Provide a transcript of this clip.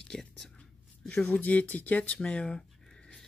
Je vous dis étiquette, mais.